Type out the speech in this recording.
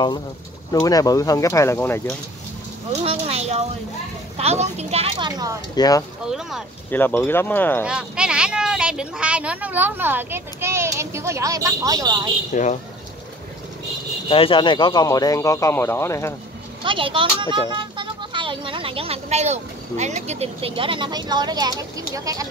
Con nó hả? Nuôi cái này bự hơn gấp hai lần con này chưa? Bự hơn con này rồi. Cỡ con chân cái của anh rồi. Vậy hả? Bự lắm rồi. Vậy là bự lắm á. Dạ. Cái nãy nó đang định thai nữa, nó lớn rồi, cái em chưa có giỏi em bắt bỏ vô rồi. Vậy hả? Ê, sao này có con màu đen, có con màu đỏ này ha? Có vậy con nó tới lúc nó thai rồi nhưng mà nó nằm vẫn nằm trong đây luôn. Ừ. Nó chưa tìm tiền giỏi nên anh phải lôi nó ra, cái kiếm giỏ khác anh.